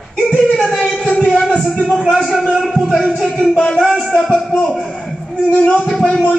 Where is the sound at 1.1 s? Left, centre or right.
Centre.